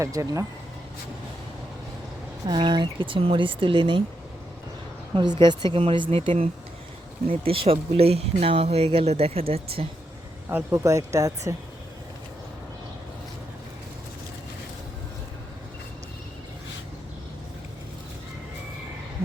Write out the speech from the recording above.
জন্য কিছু মরিচ তুলে নেই। মরিচ গাছ থেকে মরিচ নিতে নিতে সবগুলোই নেওয়া হয়ে গেল, দেখা যাচ্ছে অল্প কয়েকটা আছে।